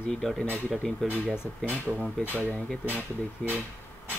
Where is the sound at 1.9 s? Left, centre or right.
Right.